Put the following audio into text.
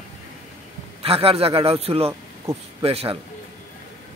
থাকার জায়গাটাও ছিল খুব স্পেশাল।